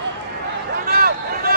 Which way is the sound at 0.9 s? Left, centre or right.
Right.